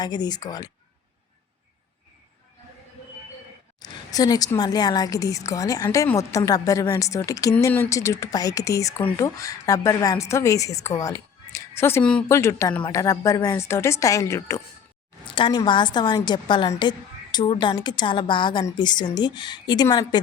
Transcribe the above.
తీసుకోవాలి. So next మళ్ళీ అలాగే తీసుకోవాలి. అంటే మొత్తం రబ్బర్ బ్యాండ్స్ తోటి కింది నుంచి జుట్టు పైకి తీసుకుంటూ రబ్బర్ బ్యాండ్స్తో వేసేసుకోవాలి. సో సింపుల్ జుట్టు అన్నమాట, రబ్బర్ బ్యాండ్స్ తోటి స్టైల్ జుట్టు. కానీ వాస్తవానికి చెప్పాలంటే చూడడానికి చాలా బాగా అనిపిస్తుంది. ఇది మన.